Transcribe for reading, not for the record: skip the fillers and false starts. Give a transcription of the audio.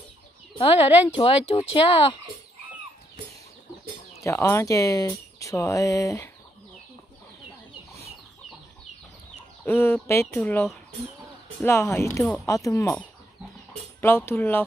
Đó giờ đến chuột chú chia. Cho on chơi chuột ư bé tu lô lo hỏi tu ở tu mộ lâu tu lâu.